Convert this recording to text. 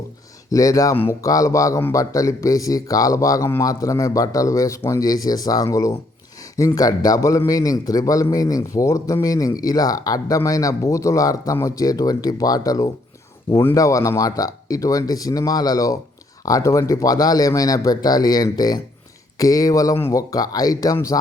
లేదా ముక్కాలు భాగం బట్టలు ఇప్పేసి కాలు భాగం మాత్రమే బట్టలు వేసుకొని చేసే సాంగులు, ఇంకా double meaning, triple meaning, fourth meaning ఇలా అడ్డమైన బూతుల అర్థం వచ్చేటువంటి పాటలు ఉండవు అన్నమాట. ఇటువంటి సినిమాలలో అటువంటి పదాలు ఏమైనా పెట్టాలి అంటే కేవలం ఒక్క ఐటమ్.